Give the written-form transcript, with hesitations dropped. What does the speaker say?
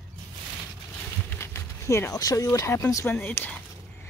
Here, I'll show you what happens when it